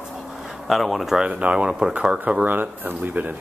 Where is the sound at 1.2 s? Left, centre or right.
Right.